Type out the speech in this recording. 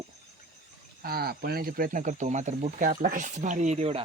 हा, पळण्याचा प्रयत्न करतो, मात्र बूट काय आपला काहीच भारी आहे तेवढा.